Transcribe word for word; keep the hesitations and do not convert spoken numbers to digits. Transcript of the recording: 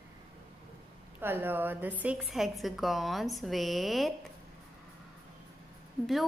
Color the six hexagons with blue.